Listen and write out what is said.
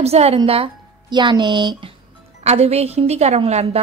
இருந்தா யானே, அதுவே ஹிந்திக்காரவங்களா இருந்தா.